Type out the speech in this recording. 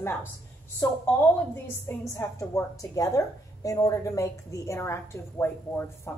Mouse. So all of these things have to work together in order to make the interactive whiteboard function.